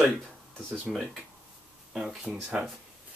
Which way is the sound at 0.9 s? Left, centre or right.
Centre.